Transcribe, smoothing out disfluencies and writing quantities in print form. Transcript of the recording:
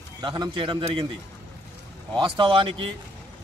దహనం చేయడం జరిగింది. వాస్తవానికి